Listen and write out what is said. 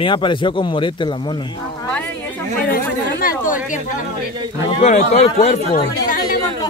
Mía apareció con morete la mona. Pero es normal todo el tiempo la morete. No, pero de todo el cuerpo.